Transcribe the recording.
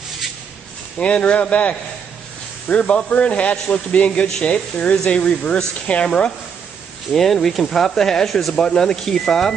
And around back, rear bumper and hatch look to be in good shape. There is a reverse camera, and we can pop the hatch. There's a button on the key fob.